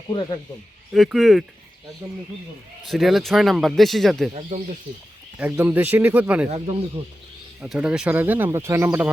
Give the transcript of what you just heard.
Accurate একদম। Accurate. একদম নিখুঁত গরু। সিরিয়ালের 6 নাম্বার, দেশি জাতের। একদম দেশি। একদম দেশি, নিখুঁত মানে। একদম নিখুঁত। আচ্ছা, ওটাকে সরাই দেন, আমরা 6 নাম্বারটা।